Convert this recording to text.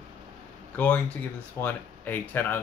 Going to give this one a 10 out